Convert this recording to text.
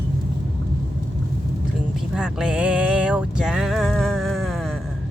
ถึงที่พักแล้วจ้า